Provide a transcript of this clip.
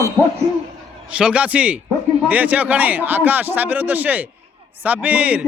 শোলগাছি দিয়েছে ওখানে আকাশ সাব্বির উদ্দেশ্যে, সাব্বির।